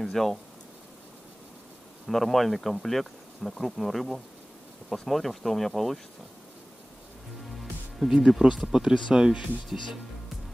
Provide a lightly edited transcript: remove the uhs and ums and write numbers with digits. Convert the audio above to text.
Взял нормальный комплект на крупную рыбу. Посмотрим, что у меня получится. Виды просто потрясающие здесь.